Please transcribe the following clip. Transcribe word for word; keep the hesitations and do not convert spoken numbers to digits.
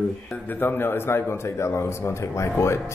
The thumbnail, it's not even gonna take that long. It's gonna take like what,